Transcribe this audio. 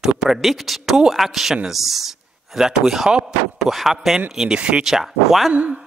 To predict two actions that we hope to happen in the future. One